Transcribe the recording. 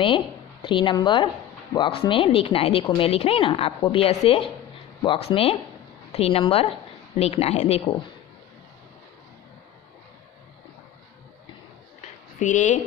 में 3 number box में लिखना है। देखो मैं लिख रही ना, आपको भी ऐसे बॉक्स में 3 नंबर लिखना है। देखो फिर।